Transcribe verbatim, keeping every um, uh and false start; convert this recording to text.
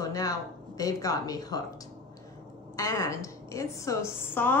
So now they've got me hooked. And it's so soft.